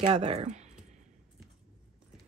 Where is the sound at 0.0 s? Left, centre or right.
Right.